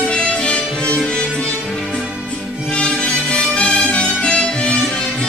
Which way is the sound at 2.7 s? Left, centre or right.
Centre.